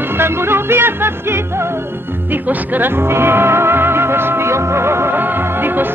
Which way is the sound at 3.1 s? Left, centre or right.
Right.